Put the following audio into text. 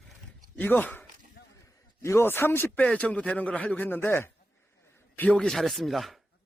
이거 30배 정도 되는 걸 하려고 했는데 비 오기 잘했습니다.